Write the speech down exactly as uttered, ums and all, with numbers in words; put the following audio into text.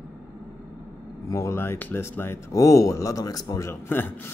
More light, less light. Oh, a lot of exposure.